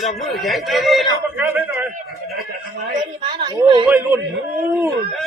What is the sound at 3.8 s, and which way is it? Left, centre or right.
Speech, centre.